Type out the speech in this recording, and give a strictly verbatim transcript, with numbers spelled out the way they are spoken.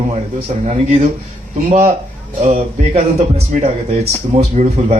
ಮಾಡಿದ್ದು. ಸೊ ನನಗಿದು ತುಂಬ ಬೇಕಾದಂಥ ಪ್ರೆಸ್ ಮೀಟ್ ಆಗುತ್ತೆ. It's the most beautiful.